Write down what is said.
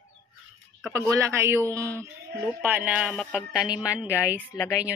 Kapag wala kayong lupa na mapagtaniman guys, lagay nyo